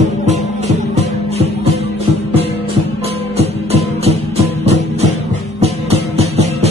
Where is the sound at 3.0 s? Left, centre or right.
Centre.